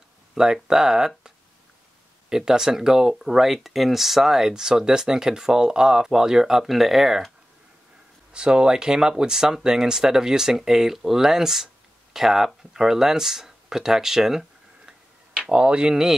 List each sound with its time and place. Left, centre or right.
0.3 s speech: centre
8.3 s speech: centre
14.9 s tick-tock: centre